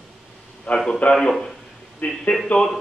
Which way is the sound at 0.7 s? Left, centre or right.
Left.